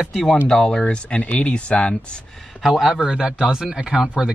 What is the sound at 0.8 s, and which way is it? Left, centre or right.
Speech, left.